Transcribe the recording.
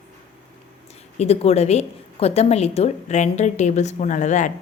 இது கூடவே கொத்தமல்லி தூள் 2.5 டேபிள் ஸ்பூன் அளவு ஆட்.